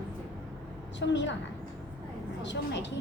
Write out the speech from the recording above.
ช่วงนี้เหรอคะ ช่วงไหนที่